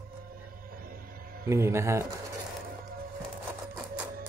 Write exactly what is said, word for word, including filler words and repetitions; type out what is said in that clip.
นี่นะฮะ